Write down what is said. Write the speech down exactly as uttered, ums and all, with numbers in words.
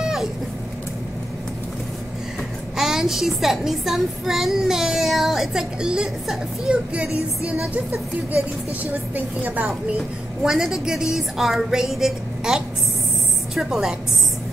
And she sent me some friend mail. It's like a few goodies, you know, just a few goodies because she was thinking about me. One of the goodies are rated X, triple X.